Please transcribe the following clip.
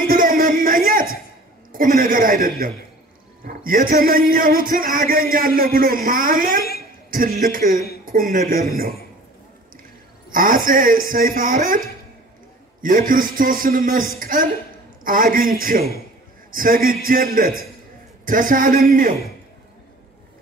ብሎ መመኘት ቁም ነገር አይደለም። የተመኘሁትን አገኛለሁ ብሎ ማመን ትልቅ ቁም ነገር ነው። አፄ ሰይፈ አርዕድ የክርስቶስን መስቀል አግኝቼው ሰግጄለት ተሳልሜው።